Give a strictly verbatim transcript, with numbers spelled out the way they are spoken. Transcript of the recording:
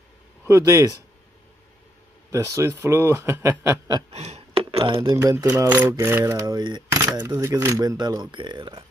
Who's this? The Sweet Flu. La gente inventa una loquera, oye. La gente sí que se inventa loquera.